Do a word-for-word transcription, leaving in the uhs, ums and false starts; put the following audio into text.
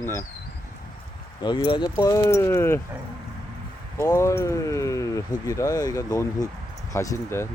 네. 여기가 이제 뻘, 뻘 흙이라 여기가 논흙 밭인데.